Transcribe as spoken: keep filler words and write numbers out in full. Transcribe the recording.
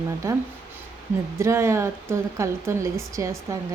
అనమాట. నిద్రతో కళ్ళతో లెగిసి చేస్తాం.